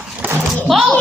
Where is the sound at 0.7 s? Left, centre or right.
Centre.